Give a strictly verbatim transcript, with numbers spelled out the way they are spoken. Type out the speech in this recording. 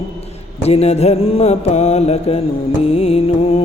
ಜಿನಧರ್ಮ ಪಾಲಕನು ನೀನು.